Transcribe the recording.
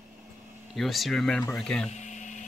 Your serial number again.